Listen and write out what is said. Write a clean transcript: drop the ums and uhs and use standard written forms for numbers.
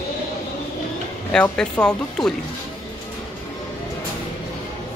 É o pessoal do Tule.